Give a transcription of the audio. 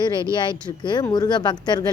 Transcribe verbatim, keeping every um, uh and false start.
Ready ஆயிட்டிருக்கு. முருக பக்தர்கள்.